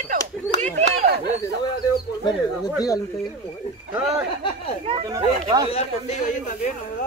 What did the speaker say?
Dígale usted.